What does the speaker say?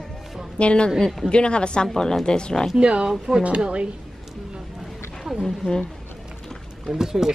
You don't have a sample of this, right? No, unfortunately. No. And this one was